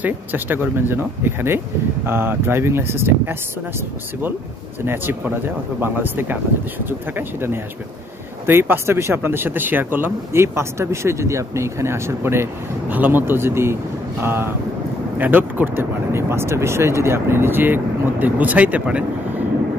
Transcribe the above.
চেষ্টা করবেন যেন এখানে ড্রাইভিং লাইসেন্সটা as soon as possible যেন অ্যাচিভ করা যায়, অথবা বাংলাদেশ থেকে আনার যদি সুযোগ থাকে সেটা নিয়ে আসবেন। তো এই পাঁচটা বিষয় আপনাদের সাথে শেয়ার করলাম। এই পাঁচটা বিষয় যদি আপনি এখানে আসার পরে ভালো মতো যদি অ্যাডপ্ট করতে পারেন, এই পাঁচটা বিষয় যদি আপনি নিজের মধ্যে গুছাইতে পারেন।